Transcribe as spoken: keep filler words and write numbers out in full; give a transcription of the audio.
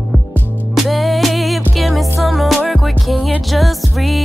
Babe, give me something to work with. Can you just read?